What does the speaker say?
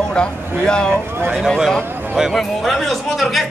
Ahora, cuidado. Ahí nos vemos, nos vemos. Hola amigos, somos de orquesta.